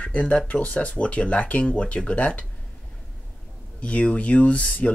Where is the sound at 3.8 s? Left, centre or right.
Left.